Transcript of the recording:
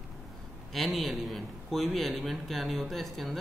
Any element, कोई भी element क्या नहीं होता इसके अंदर।